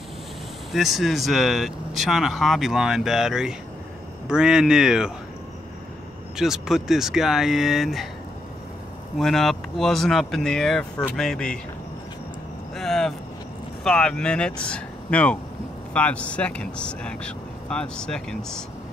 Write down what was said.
This is a China Hobbyline battery, brand new. Just put this guy in, went up, wasn't up in the air for maybe 5 minutes. No, 5 seconds actually, 5 seconds.